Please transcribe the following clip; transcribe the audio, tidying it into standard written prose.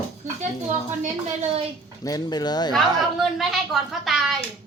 คือเจ้าตัวคอนเน้นไปเลย เน้นไปเลย เขาเอาเงินไว้ให้ก่อนเขาตาย